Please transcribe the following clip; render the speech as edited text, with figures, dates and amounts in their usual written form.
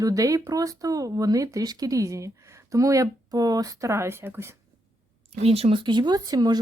Людей просто вони трішки різні. Тому я постараюся якось в іншому скетчбуці, може.